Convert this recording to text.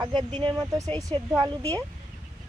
আগের দিনের মতো সেই সেদ্ধ আলু দিয়ে।